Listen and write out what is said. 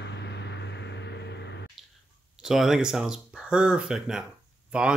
So I think it sounds perfect now. Volume.